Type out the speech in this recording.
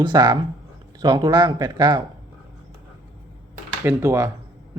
03 2 ตัวล่าง 89 เป็นตัว